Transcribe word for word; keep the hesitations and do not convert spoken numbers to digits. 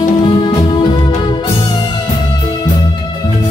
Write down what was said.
(no speech)